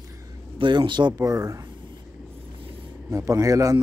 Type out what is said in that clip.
Ito yung super na panghilan.